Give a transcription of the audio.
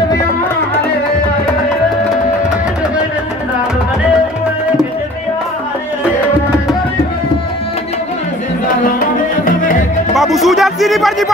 Babou Soudiane Siny Bargny.